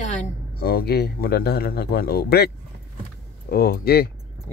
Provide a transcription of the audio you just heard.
Okay, mudandahan lang na kuan. Oh, brake. Oh, okay.